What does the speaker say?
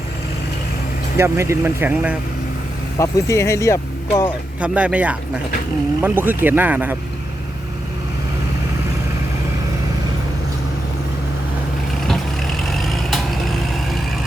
ย่ำให้ดินมันแข็งนะครับ ปรับพื้นที่ให้เรียบก็ทำได้ไม่ยากนะครับ มันบ่คือเกียร์หน้านะครับ